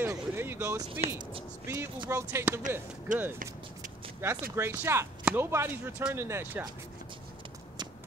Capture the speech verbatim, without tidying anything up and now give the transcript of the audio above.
Over. There you go. Speed. Speed will rotate the wrist. Good. That's a great shot. Nobody's returning that shot.